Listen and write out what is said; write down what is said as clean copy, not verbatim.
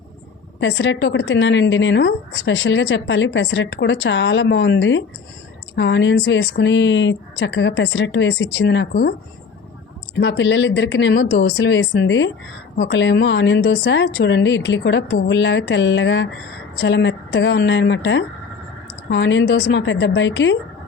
పెసరట్టు ఒకటి తిన్నానండి నేను. స్పెషల్గా చెప్పాలి, పెసరట్టు కూడా చాలా బాగుంది. ఆనియన్స్ వేసుకుని చక్కగా పెసరట్టు వేసి ఇచ్చింది నాకు. మా పిల్లలిద్దరికినేమో దోశలు వేసింది. ఒకలేమో ఆనియన్ దోశ. చూడండి, ఇడ్లీ కూడా పువ్వుల్లాగా తెల్లగా చాలా మెత్తగా ఉన్నాయన్నమాట. ఆనియన్ దోశ మా పెద్ద అబ్బాయికి.